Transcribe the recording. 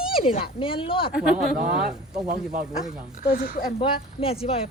นี่ล่ะแม่นโลด หวงหรอเนาะต้องหวงสิเว้าดูให้หยัง ตัวสิแอมบ่แม่สิบอกให้